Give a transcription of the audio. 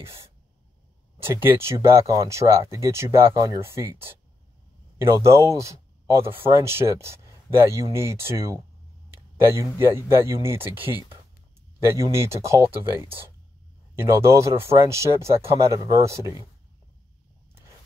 To get you back on track, to get you back on your feet. You know, those are the friendships that you need to, that you need to keep, that you need to cultivate. You know, those are the friendships that come out of adversity.